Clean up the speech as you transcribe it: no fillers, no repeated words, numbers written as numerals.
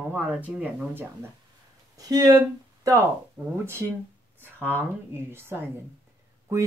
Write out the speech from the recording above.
文化的经典中讲的，天道无亲，常与善人。归。